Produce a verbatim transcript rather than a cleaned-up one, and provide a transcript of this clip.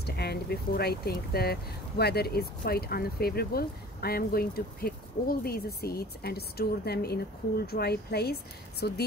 And before I think the weather is quite unfavorable, I am going to pick all these seeds and store them in a cool, dry place. So these